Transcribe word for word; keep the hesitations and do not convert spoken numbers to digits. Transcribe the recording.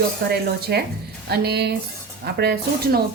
ઉપયોગ કરેલો છે અને આપણે સૂંઠનો.